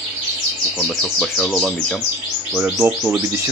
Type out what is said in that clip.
Bu konuda çok başarılı olamayacağım. Böyle dop dolu bir dişi.